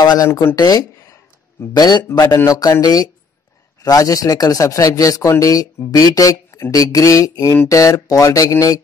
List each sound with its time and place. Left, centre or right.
0.0 s a sound: left
0.3 s speech: left
0.6 s a man's voice: left